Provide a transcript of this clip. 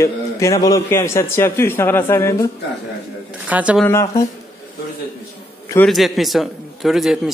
Penoblokka ham ishlatishyapti-yu, shunaqa narsani endi. Qancha buni narxi? 470 ming. 470 so'm, 470.